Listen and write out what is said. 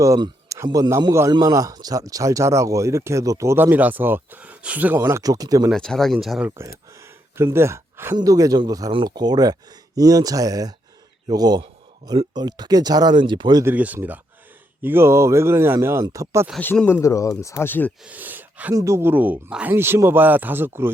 한번 나무가 얼마나 잘 자라고 이렇게 해도 도담이라서 수세가 워낙 좋기 때문에 자라긴 자랄 거예요. 그런데 한두 개 정도 달아놓고 올해 2년차에 요거 어떻게 자라는지 보여드리겠습니다. 이거 왜 그러냐면 텃밭 하시는 분들은 사실 한두 그루 많이 심어봐야 5그루.